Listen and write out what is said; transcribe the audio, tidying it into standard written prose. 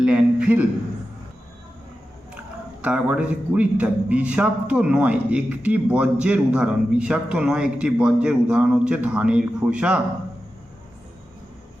Landfill. তারপরে হচ্ছে 20টা, বিষাক্ত নয় একটি বর্জ্যের উদাহরণ। বিষাক্ত নয় একটি বর্জ্যের উদাহরণ হচ্ছে ধানের খোসা।